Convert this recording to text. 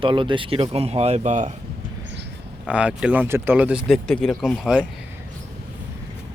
তলদেশ কীরকম হয় বা একটা লঞ্চের তলদেশ দেখতে কীরকম হয়।